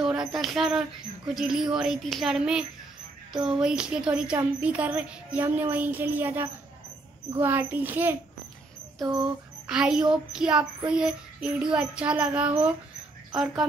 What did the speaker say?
हो रहा था सर और खुजली हो रही थी सर में, तो वही इसलिए थोड़ी चंपी कर रहे। ये हमने वहीं से लिया था गुवाहाटी से। तो I hope कि आपको ये वीडियो अच्छा लगा हो और।